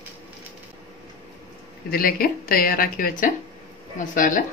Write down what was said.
ഇതിലേക്ക് തയ്യാറാക്കി വെച്ച മസാല.